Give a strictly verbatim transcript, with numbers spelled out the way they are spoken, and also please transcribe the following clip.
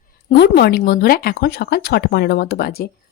Good morning বন্ধুরা, এখন সকাল ছটা পনেরো মতো বাজে।